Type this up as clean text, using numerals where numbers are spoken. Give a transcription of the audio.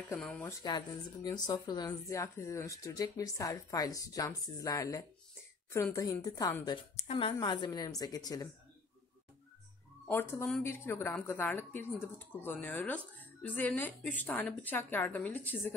Kanalıma hoş geldiniz. Bugün sofralarınızı ziyafete dönüştürecek bir tarif paylaşacağım sizlerle. Fırında hindi tandır. Hemen malzemelerimize geçelim. Ortalama 1 kilogram kadarlık bir hindi but kullanıyoruz. Üzerine 3 tane bıçak yardımıyla çizik